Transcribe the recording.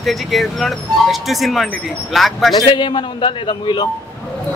కేరళలో best cinema అండి ఇది. Block buster. మెసేజ్ ఏమైనా ఉందా లేదా మూవీలో?